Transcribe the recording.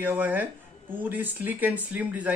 हुआ है, पूरी slick and slim design.